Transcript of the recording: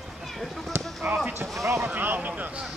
Браво, Фичевци, браво, брат.